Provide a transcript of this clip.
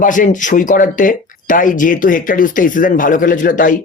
আসেন সই করাতে। তাই যেহেতু হেক্টর ইউস্তে এই সিজন ভালো খেলেছিল, তাই।